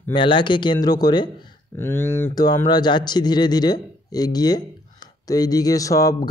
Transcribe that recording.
মেলাকে কেন্দ্র করে। তো আমরা যাচ্ছি ধীরে ধীরে এগিয়ে। তো এইদিকে সব।